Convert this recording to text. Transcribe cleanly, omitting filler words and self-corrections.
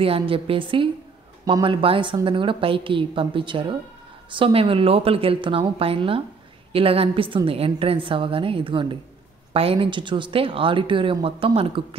అని చెప్పేసి మమ్మల్ని బాయ్స్ అందరిని కూడా పైకి పంపించారు. సో మేము లోపలికి వెళ్తున్నాము. పైన ఇలాగ అనిపిస్తుంది ఎంట్రన్స్ అవ్వగానే. ఇదిగోండి పైనుంచి చూస్తే ఆడిటోరియం మొత్తం మనకు.